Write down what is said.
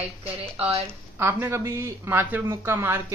करें। और आपने कभी माथे पे मुक्का मार के।